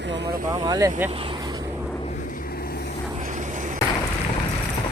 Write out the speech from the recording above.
અમારું કામ હાલે છે.